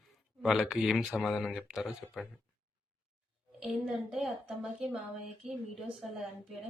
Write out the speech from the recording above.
వాళ్ళకి ఏం సమాధానం చెప్తారో చెప్పండి. ఏంటంటే అత్తమ్మకి మామయ్యకి వీడియోస్లలో కనిపించడం.